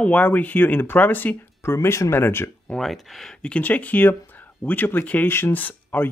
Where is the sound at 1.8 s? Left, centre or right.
Left.